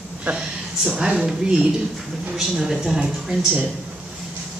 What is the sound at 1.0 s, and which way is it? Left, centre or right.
A woman's voice, centre.